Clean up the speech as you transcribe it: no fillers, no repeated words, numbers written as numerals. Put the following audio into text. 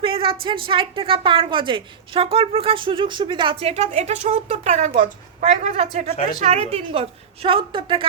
পেয়ে যাচ্ছেন 60 টাকা পার গজে। সকল প্রকার সুযোগ সুবিধা আছে। এটা 70 টাকা গজ। কয় গজ আছে এটাতে? 3.5 গজ, 70 টাকা।